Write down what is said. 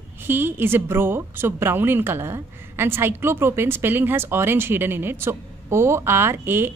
He is a bro, so brown in color, and cyclopropane spelling has orange hidden in it, so ORANGE.